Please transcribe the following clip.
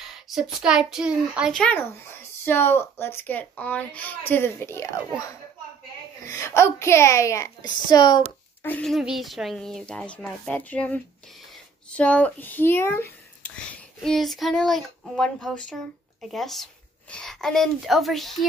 Subscribe to my channel. So let's get on to the video. Okay, so I'm going to be showing you guys my bedroom. So here is kind of like one poster, I guess. And then over here